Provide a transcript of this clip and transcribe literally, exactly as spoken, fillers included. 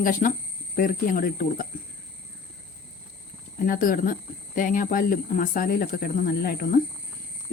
കഷ്ണം പെറുക്കി അങ്ങോട്ട് ഇട്ട് കൊടുക്കാം. അതിനകത്ത് കിടന്ന് തേങ്ങാപ്പാലിലും മസാലയിലൊക്കെ കിടന്ന് നല്ലതായിട്ടൊന്ന്.